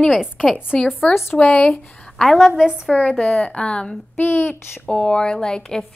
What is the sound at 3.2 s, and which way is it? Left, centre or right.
Speech, left.